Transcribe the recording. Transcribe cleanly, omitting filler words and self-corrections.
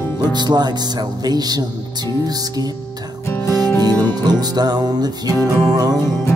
Looks like salvation to skip town. Even close down the funeral.